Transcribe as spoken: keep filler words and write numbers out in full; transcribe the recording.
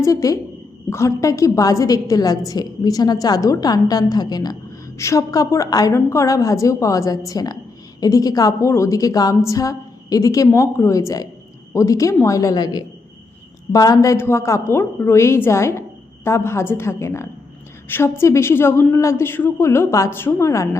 যেতে ঘরটা কি বাজে দেখতে লাগছে। বিছানার চাদর টান টান থাকে না, সব কাপড় আয়রন করা ভাঁজেও পাওয়া যাচ্ছে না। এদিকে কাপড়, ওদিকে গামছা, এদিকে মক রয়ে যায়, ওদিকে ময়লা লাগে। বারান্দায় ধোয়া কাপড় রয়েই যায়, তা ভাঁজে থাকে না। সবচেয়ে বেশি জঘন্য লাগতে শুরু করলো বাথরুম আর রান্না।